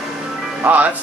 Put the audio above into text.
Ah, that's